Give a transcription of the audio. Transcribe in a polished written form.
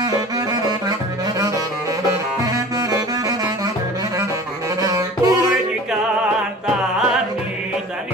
Ωρε κι κατάνι.